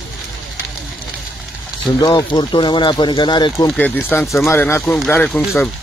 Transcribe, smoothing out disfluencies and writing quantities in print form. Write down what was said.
Sunt două furtune mâna, pentru că n-are cum, că e distanță mare, n-are cum să.